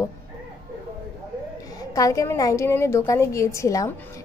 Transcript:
কালকে আমি 99-এর দোকানে গিয়েছিলাম।